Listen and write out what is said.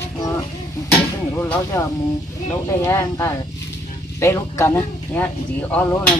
Cái lúa lấu cho mù lấu đây á, cái bé lúc cần á, nhá, chỉ ó lúa.